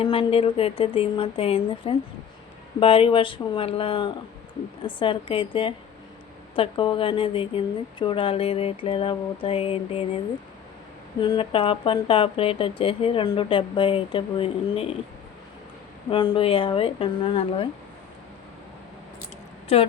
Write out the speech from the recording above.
మండీలకు అయితే దిగుమతి అయింది ఫ్రెండ్స్. భారీ వర్షం వల్ల సరుకు అయితే తక్కువగానే దిగింది. చూడాలి రేట్లు ఎలా పోతాయి ఏంటి అనేది. నిన్న top and top rate వచ్చేసి 270 అయితే పోయింది, 250, 240.